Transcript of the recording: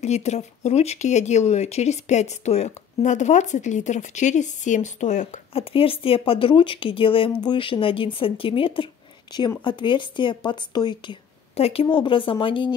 литров ручки я делаю через 5 стоек, на 20 литров через 7 стоек. Отверстие под ручки делаем выше на 1 сантиметр, чем отверстие под стойки. Таким образом они не